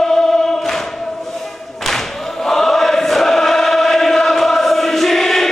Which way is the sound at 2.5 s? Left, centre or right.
Centre.